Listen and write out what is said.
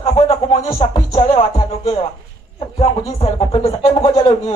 Kwenda kumuonyesha picha leo atanogewa. Mke wangu jinsi alivyopendeza. Hebu ngoja leo ni.